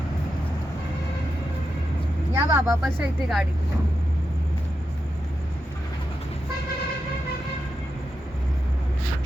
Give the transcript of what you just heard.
या बाबा, बसा इथे गाडी.